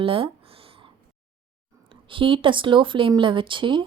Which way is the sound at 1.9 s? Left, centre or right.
Centre.